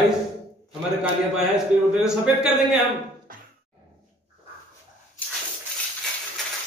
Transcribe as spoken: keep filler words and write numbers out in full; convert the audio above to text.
हमारे कालिया भाई है, इसको सफेद कर देंगे हम।